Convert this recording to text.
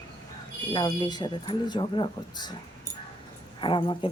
লাভলির সাথে খালি ঝগড়া করছে আর আমাকে।